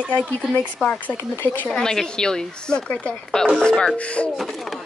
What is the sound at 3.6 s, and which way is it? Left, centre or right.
Speech, left.